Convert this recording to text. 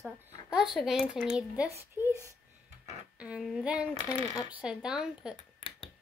So first we're going to need this piece, and then turn it upside down, put